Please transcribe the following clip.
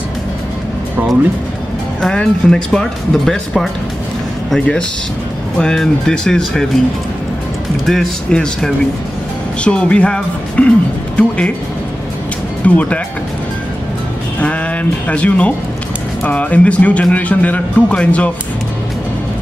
Probably. And the next part, the best part, I guess, and this is heavy. This is heavy. So we have 2A, 2 attack, and as you know, in this new generation there are two kinds of